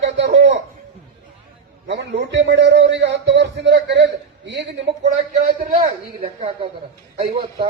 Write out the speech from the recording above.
ಹಾಕತ್ತಾರು. ನಮ್ಮನ್ನ ಲೂಟಿ ಮಾಡ್ಯಾರ ಅವ್ರಿಗೆ 10 ವರ್ಷದಿಂದ ಕರೆ. ಈಗ ನಿಮಗ್ ಕೊಡಾಕ್ ಕೇಳತ್ತಿರಲ್ಲ, ಈಗ ಲೆಕ್ಕ ಹಾಕತ್ತಾರ 50.